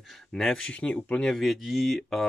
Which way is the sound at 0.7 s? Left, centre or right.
Left.